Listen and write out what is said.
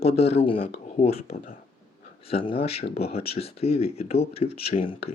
Подарунок Господа за наші благочестиві і добрі вчинки.